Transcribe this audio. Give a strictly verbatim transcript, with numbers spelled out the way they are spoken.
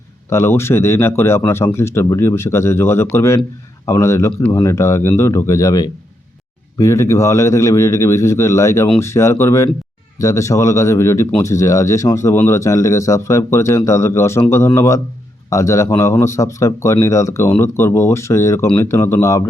তাহলে অবশ্যই দেরি না করে আপনার সংশ্লিষ্ট বিডিও অফিসের কাছে যোগাযোগ করবেন, আপনাদের লক্ষ্মীর ভাণ্ডারের টাকা কিন্তু ঢুকে যাবে। ভিডিওটি কি ভালো লেগে থাকলে ভিডিওটিকে বেশি বেশি করে লাইক এবং শেয়ার করবেন, যাতে সকলের কাছে ভিডিওটি পৌঁছে যায়। আর যে সমস্ত বন্ধুরা চ্যানেলটিকে সাবস্ক্রাইব করেছেন তাদেরকে অসংখ্য ধন্যবাদ। আর যারা এখন এখনও সাবস্ক্রাইব করেনি তাদেরকে অনুরোধ করবো অবশ্যই এরকম নিত্য নতুন আপডেট।